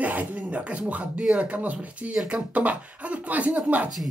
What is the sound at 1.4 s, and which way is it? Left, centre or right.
Speech, right.